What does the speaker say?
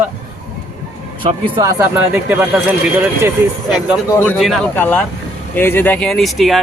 সবকিছু আছে, আপনারা দেখতে পারতেছেন। ভিতরের চেসিস একদম অরিজিনাল কালার। এই যে দেখেন স্টিকার।